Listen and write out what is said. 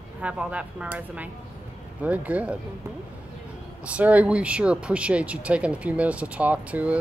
I have all that for my resume. Very good. Mm-hmm. Sarey, we sure appreciate you taking a few minutes to talk to